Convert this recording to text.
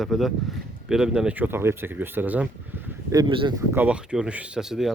Təpədə belə bir dənə iki otaqlı ev çəkib göstərəcəm. Evimizin qabaq görünüş hissəsidir. Yəni.